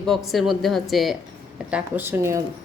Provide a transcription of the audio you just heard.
বক্সের মধ্যে হচ্ছে একটা আকর্ষণীয়।